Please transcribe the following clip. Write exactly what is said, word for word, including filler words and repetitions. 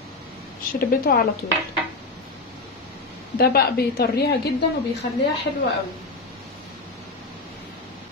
شربته على طول. ده بقى بيطريها جدا وبيخليها حلوة قوي.